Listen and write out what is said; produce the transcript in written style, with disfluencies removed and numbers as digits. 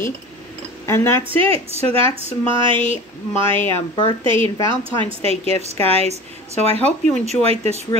And that's it. So that's my birthday and Valentine's Day gifts, guys. So I hope you enjoyed this.